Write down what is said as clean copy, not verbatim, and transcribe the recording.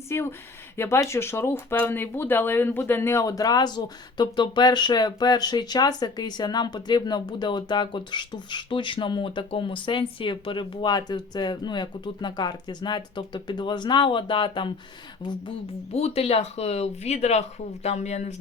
Я бачу, що рух певний буде, але він буде не одразу. Тобто перший час якийсь нам потрібно буде отак от в штучному такому сенсі перебувати, це, ну, як отут на карті, знаєте, тобто підвозна вода, там, в бутилях, в відрах, там, я не знаю.